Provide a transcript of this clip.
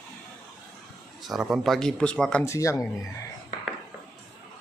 Sarapan pagi plus makan siang ini.